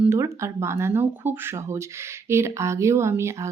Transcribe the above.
সুন্দর আর বানানোও খুব সহজ। এর আগেও আমি।